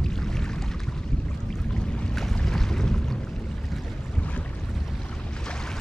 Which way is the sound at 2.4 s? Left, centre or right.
Centre.